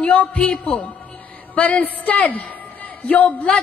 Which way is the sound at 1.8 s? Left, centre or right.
Left.